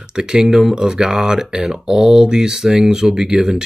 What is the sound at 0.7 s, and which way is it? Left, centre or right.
Speech, right.